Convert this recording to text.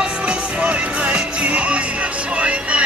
Остров свой найти.